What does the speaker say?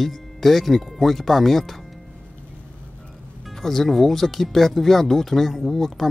Técnico com equipamento, fazendo voos aqui perto do viaduto, né? O equipamento.